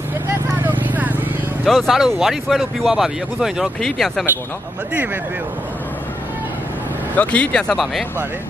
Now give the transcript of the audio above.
တက်စားလို့ပြီးပါပြီ။ ကျွန်တော်စားလို့ဝါဒီဆွဲလို့ပြီးသွားပါပြီ။အခုဆိုရင်ကျွန်တော်ခရီးပြန်ဆက်မယ်ပေါ့နော် မသိမယ်ပြေ ကျွန်တော်ခရီးပြန်ဆက်ပါမယ် ဟုတ်ပါတယ်။